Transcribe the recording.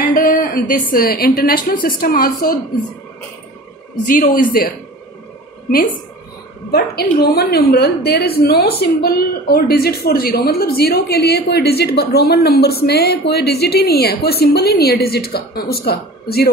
And this international system also zero is there, means but in Roman numeral there is no symbol or digit for zero. मतलब zero के लिए कोई digit Roman numbers में कोई digit ही नहीं है, कोई सिंबल ही नहीं है डिजिट का, उसका zero.